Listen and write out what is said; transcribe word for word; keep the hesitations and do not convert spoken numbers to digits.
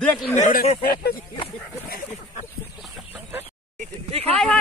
হয়।